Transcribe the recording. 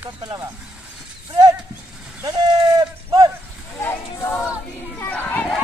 सब पहला। Parade, ready, march.